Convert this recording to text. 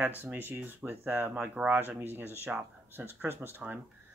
Had some issues with my garage I'm using as a shop since Christmas time.